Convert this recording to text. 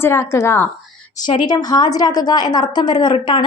ഹാജരാക്കുക. ശരീരം ഹാജരാക്കുക എന്നർത്ഥം വരുന്ന റിട്ടാണ്.